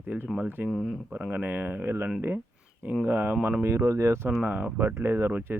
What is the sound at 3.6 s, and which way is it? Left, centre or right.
Speech, right.